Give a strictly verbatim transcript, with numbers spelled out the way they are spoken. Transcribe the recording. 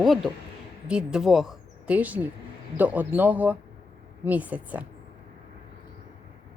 Воду від двох тижнів до одного місяця.